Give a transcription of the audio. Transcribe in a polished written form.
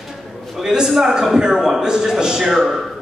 Okay, this is not a compare one. This is just a share.